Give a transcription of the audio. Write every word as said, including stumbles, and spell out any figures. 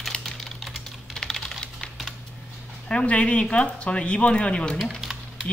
사용자 일이니까 저는 이 번 회원이거든요.